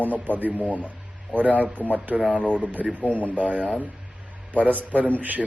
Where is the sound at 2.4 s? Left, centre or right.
Left.